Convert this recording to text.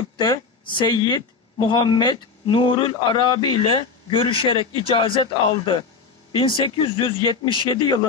De Seyyid Muhammed Nurül Arabi ile görüşerek icazet aldı. 1877 yılında.